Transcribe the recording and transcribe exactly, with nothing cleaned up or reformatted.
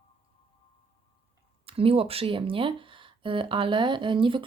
Miło, przyjemnie, ale nie wykluczam.